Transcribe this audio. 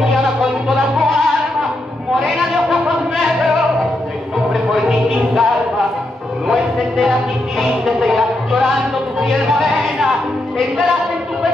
Ama con toda su alma, morena de ojos negros, que sufre por ti sin calma. No entenderás y triste se irá llorando tu piel morena, tendrás en tu